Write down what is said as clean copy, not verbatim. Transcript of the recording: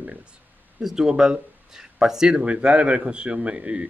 Minutes. It's doable, but still it will be very, very consuming.